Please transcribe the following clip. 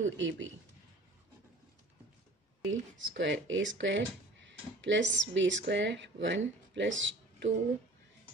2ab square a square plus b square 1 plus 2.